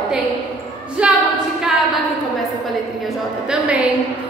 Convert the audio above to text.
Tem jabuticaba, que começa com a letrinha J também.